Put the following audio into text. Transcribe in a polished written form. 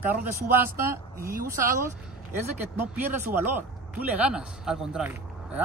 Carros de subasta y usados es de que no pierde su valor, tú le ganas, al contrario, ¿verdad?